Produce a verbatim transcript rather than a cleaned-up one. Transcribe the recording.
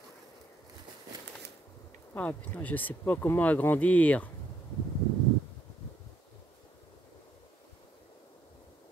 Ah putain, je sais pas comment agrandir.